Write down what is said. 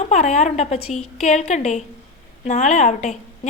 പറയാറുണ്ടപ്പച്ചി, കേൾക്കണ്ടേ? നാളെ ആവട്ടെ.